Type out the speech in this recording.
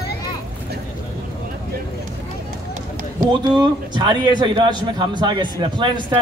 모두 자리에서 일어나 주시면 감사하겠습니다. Please.